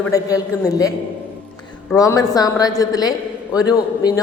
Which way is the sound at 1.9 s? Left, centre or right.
Centre.